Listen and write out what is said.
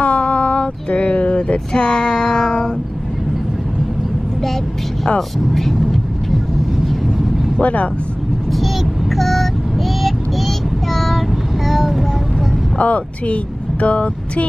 All through the town. Oh. What else? Oh, twinkle, twinkle.